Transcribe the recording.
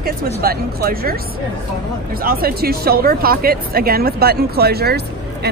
With button closures. There's also two shoulder pockets, again with button closures.